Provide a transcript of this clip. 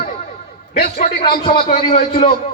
বেশ কটি গ্রাম সভা তৈরি হয়েছিল।